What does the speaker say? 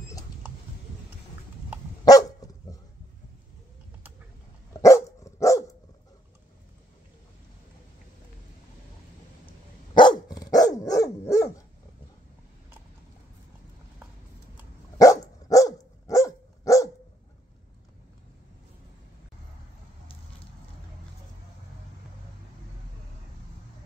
(no speech)